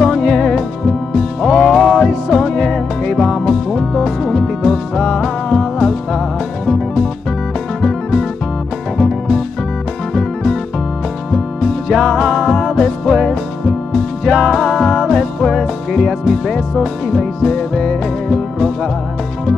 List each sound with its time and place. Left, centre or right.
0.4 s music: centre